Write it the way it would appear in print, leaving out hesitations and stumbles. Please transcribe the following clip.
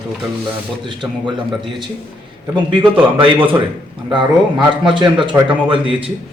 Total 32টা mobile আমরা দিয়েছি এবং বিগত আমরা এই বছরে আমরা আরও মার্চ মাসে আমরা 6টা মোবাইল দিয়েছি।